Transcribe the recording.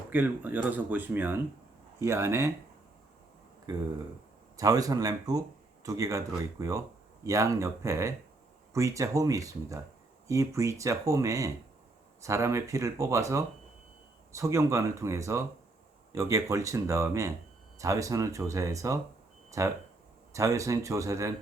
덮개를 열어서 보시면 이 안에 그 자외선 램프 두 개가 들어 있고요. 양 옆에 V자 홈이 있습니다. 이 V자 홈에 사람의 피를 뽑아서 소경관을 통해서 여기에 걸친 다음에 자외선을 조사해서 자외선이 조사된